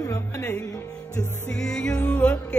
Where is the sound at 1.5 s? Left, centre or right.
Centre.